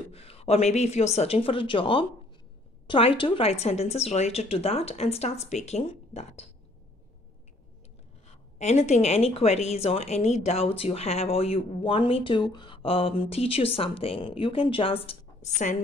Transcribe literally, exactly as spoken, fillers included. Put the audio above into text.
Or maybe if you're searching for a job, try to write sentences related to that and start speaking that. Anything, any queries or any doubts you have, or you want me to um, teach you something, you can just send.